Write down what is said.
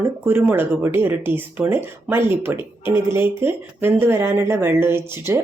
കുരുമുളക് പൊടി 1 ടീസ്പൂണ്, മല്ലിപ്പൊടി. ഇനി ഇതിലേക്ക് വെന്ത് വരാനുള്ള വെള്ളം ഒഴിച്ചിട്ട്